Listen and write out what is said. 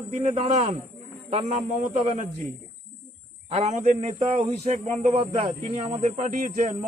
দিনে দাঁড়ান, তার নাম মমতা ব্যানার্জি। আর আমাদের নেতা অভিষেক বন্দ্যোপাধ্যায়, তিনি আমাদের পাঠিয়েছেন।